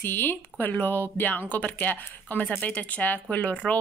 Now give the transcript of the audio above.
quello bianco, perché come sapete c'è quello rosso.